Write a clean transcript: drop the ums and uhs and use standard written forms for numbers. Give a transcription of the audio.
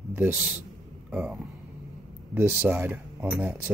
this side on that. So.